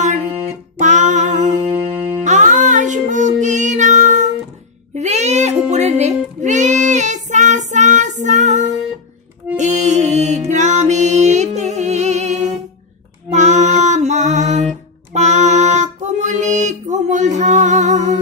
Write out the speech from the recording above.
পা আসবো কিনা, রে উপরের রে, রে সা সা সা এই গ্রামেতে, পা মা পা কোমলি কোমল ধা।